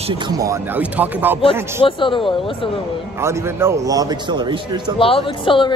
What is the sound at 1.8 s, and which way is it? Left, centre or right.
Speech, centre.